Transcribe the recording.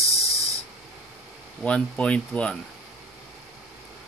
1.1.